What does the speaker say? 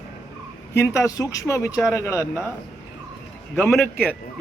ಇಂಥ ಸೂಕ್ಷ್ಮ ವಿಚಾರಗಳನ್ನು ಗಮನಕ್ಕೆ.